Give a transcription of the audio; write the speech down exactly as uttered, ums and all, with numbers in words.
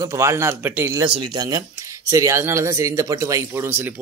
இப்போ வால்நார் பட்டு இல்லை சொல்லிட்டாங்க. சரி, அதனால தான் சரி இந்த பட்டு வாங்கி போடுவோம்னு சொல்லி.